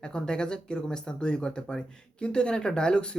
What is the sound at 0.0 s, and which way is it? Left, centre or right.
Speech, left.